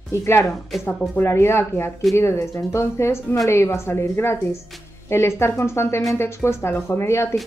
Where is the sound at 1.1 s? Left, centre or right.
Left.